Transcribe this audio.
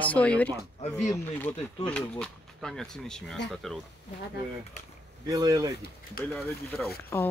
Соиuri. А винный вот эти тоже вот. Tania, ține și mie asta, te rog. Da, da. Белая леди. Белая леди vreau.